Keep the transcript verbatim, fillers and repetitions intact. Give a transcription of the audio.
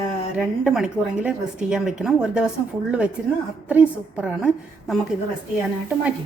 രണ്ട് മണിക്കൂറെങ്കിലും റെസ്റ്റ് ചെയ്യാൻ വെക്കണം. ഒരു ദിവസം ഫുള്ള് വെച്ചിരുന്ന് അത്രയും സൂപ്പറാണ്. നമുക്കിത് റെസ്റ്റ് ചെയ്യാനായിട്ട് മാറ്റി.